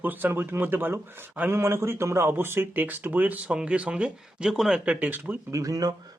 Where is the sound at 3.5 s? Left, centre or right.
Right.